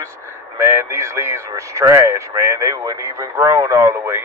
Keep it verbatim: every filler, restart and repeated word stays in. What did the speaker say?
Man, these leaves was trash, man. They weren't even grown all the way.